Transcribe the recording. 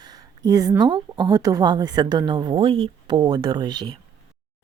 І знов готувалися до нової подорожі.